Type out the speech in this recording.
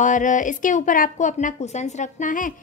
और इसके ऊपर आपको अपना कुशन्स रखना है।